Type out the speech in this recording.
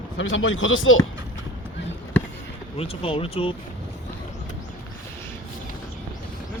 33번이 커졌어. 오른쪽 봐, 오른쪽.